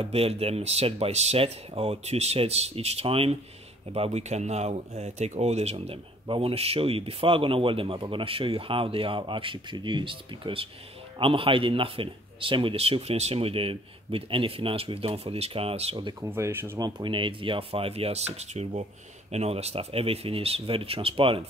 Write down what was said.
Build them set by set or two sets each time, but we can now take orders on them. But I want to show you, before I'm going to weld them up, I'm going to show you how they are actually produced, because I'm hiding nothing. Same with the Supreme, same with anything else we've done for these cars, or the conversions, 1.8, VR5, VR6 turbo, and all that stuff. Everything is very transparent.